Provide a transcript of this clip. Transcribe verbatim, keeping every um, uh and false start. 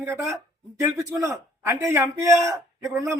గట్రా గెలిపించుకున్నాం. అంటే ఎంపీ ఇక్కడ ఉన్న.